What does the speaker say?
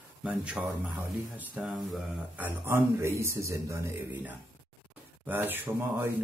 من چهارمحالی هستم و الان رئیس زندان اوینم و از شما آقای.